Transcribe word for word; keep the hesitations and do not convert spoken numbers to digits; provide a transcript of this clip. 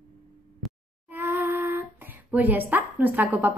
Pues ya está, nuestra copa.